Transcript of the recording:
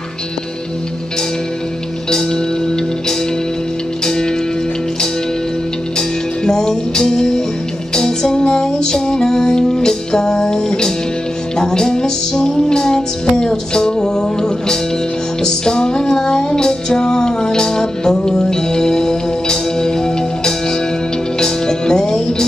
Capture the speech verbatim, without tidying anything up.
Maybe it's a nation under God, not a machine that's built for war, a stolen land with drawn up borders. And maybe.